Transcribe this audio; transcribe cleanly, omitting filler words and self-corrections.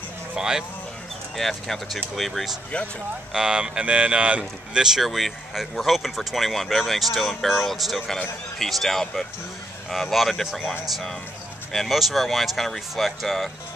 Five? Yeah, if you count the two Colibris. You got to. And then this year we're hoping for 21, but everything's still in barrel. It's still kind of pieced out, but a lot of different wines. And most of our wines kind of reflect.